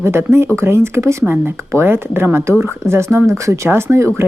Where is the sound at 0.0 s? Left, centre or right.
Right.